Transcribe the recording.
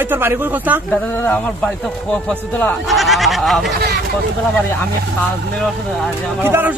তোর বাড়ি কই কস না? দাদা, দাদা, আমার বাড়ি তো কচুতলা, কচুতলা বাড়ি। আমি আজমির ওষুধ, আমার কিতার?